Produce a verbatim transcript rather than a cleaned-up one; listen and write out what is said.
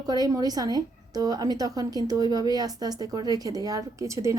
করেই মরিচ আনে, তো আমি তখন কিন্তু ওইভাবেই আস্তে আস্তে করে রেখে দিই। আর কিছুদিন।